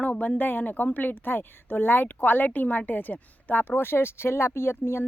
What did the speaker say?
બંધાય અને કમ્પ્લીટ થાય તો લાઇટ ક્વોલિટી માટે છે. તો આ પ્રોસેસ છેલ્લા પિયતની અંદર.